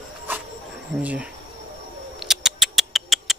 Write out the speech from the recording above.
এই যে।